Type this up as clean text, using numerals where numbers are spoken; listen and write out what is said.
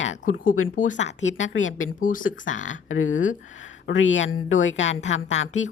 คุณครูเป็นผู้สาธิตนักเรียนเป็นผู้ศึกษาหรือ เรียนโดยการทำตามที่